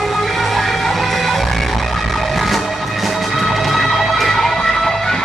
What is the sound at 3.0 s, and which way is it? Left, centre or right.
Music, centre.